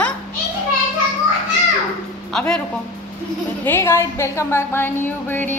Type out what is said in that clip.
अबे रुको। Hey guys, welcome back my new video.